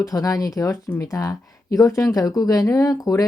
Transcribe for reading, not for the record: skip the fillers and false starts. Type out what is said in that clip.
전환이 되었습니다. 이것은 결국에는 고래.